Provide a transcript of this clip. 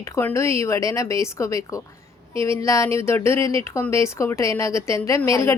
ಇಟ್ಕೊಂಡು ಈ ವಡೆನ ಬೇಯಿಸ್ಕೋಬೇಕು. ಇವಿಲ್ಲ ನೀವು ದೊಡ್ಡೂರಲ್ಲಿ ಇಟ್ಕೊಂಡು ಬೇಯಿಸ್ಕೊಬಿಟ್ರೆ ಏನಾಗುತ್ತೆ ಅಂದರೆ ಮೇಲ್ಗಡೆ.